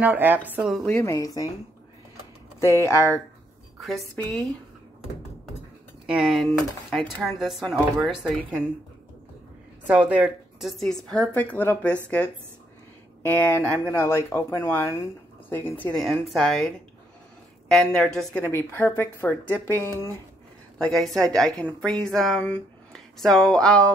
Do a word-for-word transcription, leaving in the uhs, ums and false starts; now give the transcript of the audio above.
Out absolutely amazing. They are crispy, and I turned this one over so you can, so they're just these perfect little biscuits, and I'm gonna like open one so you can see the inside, and they're just gonna be perfect for dipping. Like I said, I can freeze them. So I'll